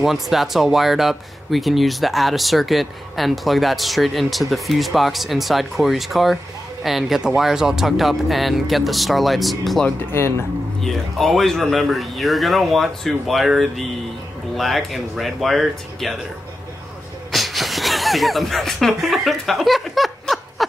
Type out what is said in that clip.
Once that's all wired up, we can use the add a circuit and plug that straight into the fuse box inside Corey's car and get the wires all tucked up and get the Starlights plugged in. Yeah, always remember, you're gonna want to wire the black and red wire together to get the maximum amount of power.